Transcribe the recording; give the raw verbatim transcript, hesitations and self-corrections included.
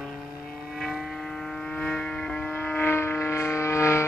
(no speech)